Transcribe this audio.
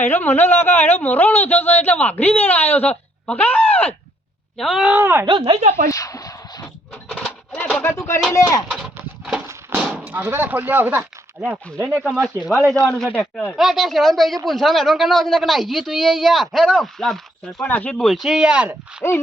એનો મને લાગે એનો મરોણો થયો છે એટલે વાઘરી વેળ આવ્યો છે. ભગત, હેડો નહીં જા. અલે ભગત, તું કરી લે. આગળ ખોલ લે, આગળ. અલે ખોલે ને કે મારે શેરવા લઈ જવાનું છે ટ્રેક્ટર. અરે ત્યાં શેરવાન પૈસા પૂંછડા મેડમ કરના છે ને કે નાઈ તું એ યાર હેરો. લા સરપંચ આશીષ બોલશે યાર. એ.